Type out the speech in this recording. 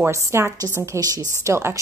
For a snack, just in case she's still extra.